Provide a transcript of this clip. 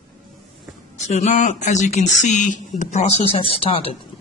So now, as you can see, the process has started.